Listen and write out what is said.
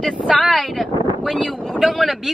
Decide when you don't want to be